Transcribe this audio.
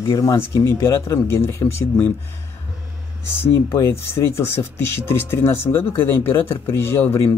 Германским императором Генрихом VII. С ним поэт встретился в 1313 году, когда император приезжал в Рим.